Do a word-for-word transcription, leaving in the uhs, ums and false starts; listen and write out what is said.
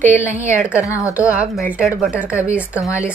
तेल नहीं ऐड करना हो तो आप मेल्टेड बटर का भी इस्तेमाल इस।